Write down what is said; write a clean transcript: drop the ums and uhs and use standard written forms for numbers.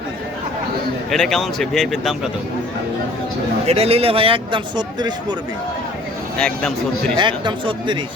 এটা কেমন সে ভিআইপির দাম কত? এটা নিলে ভাই একদম 36 পড়বে। একদম 36। একদম 36।